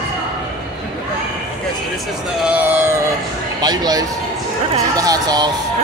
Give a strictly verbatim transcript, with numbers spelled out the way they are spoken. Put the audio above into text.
Okay, so this is the uh, Bayou Glaze. Okay. This is the hot sauce.